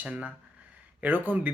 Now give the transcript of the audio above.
না, এরকম।